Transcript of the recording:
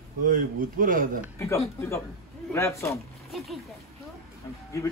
ओइ, भूत पो रहेछ त। Pick up, pick up. Grab some. And give it.